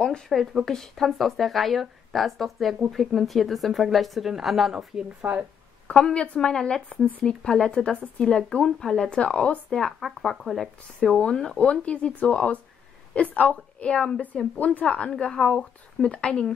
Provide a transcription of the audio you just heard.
Orange fällt wirklich, tanzt aus der Reihe, da es doch sehr gut pigmentiert ist im Vergleich zu den anderen auf jeden Fall. Kommen wir zu meiner letzten Sleek Palette, das ist die Lagoon Palette aus der Aqua Kollektion und die sieht so aus, ist auch eher ein bisschen bunter angehaucht, mit einigen